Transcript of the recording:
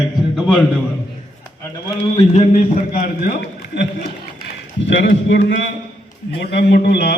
છે double double. આ double ઇન્જિનની સરકાર છે હો. સરસપુરના મોટા મોટો લાભ.